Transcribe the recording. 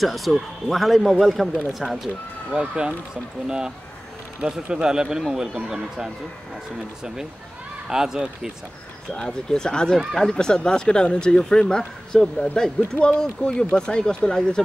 So उहाँलाई म welcome गर्न चाहन्छु। Welcome, सम्पूर्ण दर्शक श्रोताहरूलाई पनि म welcome गर्न चाहन्छु सुमनजीसँगै। आज के छ? सो आज के छ? आज कालीप्रसाद बास्कोटा हुनुहुन्छ यो फ्रेममा। सो दाइ, बुटवलको यो बसाइँ कस्तो लाग्दैछ?